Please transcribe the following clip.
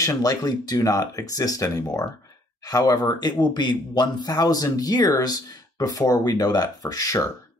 Likely do not exist anymore. However, it will be 1,000 years before we know that for sure.